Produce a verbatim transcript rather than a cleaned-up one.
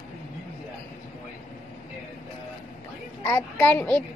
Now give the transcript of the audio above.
At kan.